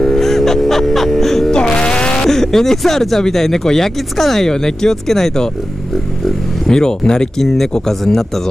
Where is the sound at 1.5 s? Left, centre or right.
Centre.